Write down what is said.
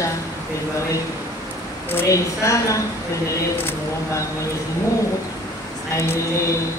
Mpendwa wetu, poleni sana, tuendelee kumuomba Mwenyezi Mungu aendelee.